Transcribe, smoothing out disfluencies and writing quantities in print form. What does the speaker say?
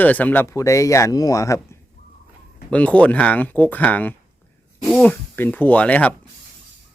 อสำหรับผู้ใดย่านงัวครับ เบิ่งโค่นหางกกหาง อู้เป็นผัวเลยครับ